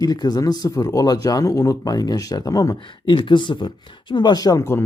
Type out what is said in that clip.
İlk hızının 0 olacağını unutmayın gençler, tamam mı? İlk hız 0. Şimdi başlayalım konumuza.